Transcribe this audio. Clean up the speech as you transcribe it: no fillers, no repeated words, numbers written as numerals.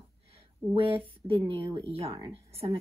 with the new yarn. So I'm going to